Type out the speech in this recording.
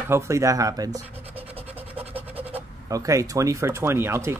Hopefully that happens. Okay, 20 for 20. I'll take